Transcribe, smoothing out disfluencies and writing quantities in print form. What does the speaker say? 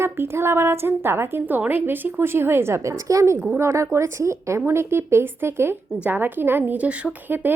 পিঠা লাভার আছেন তারা কিন্তু অনেক বেশি খুশি হয়ে যাবেন। আজকে আমি গুড় অর্ডার করেছি এমন একটি পেজ থেকে যারা কিনা নিজস্ব খেতে।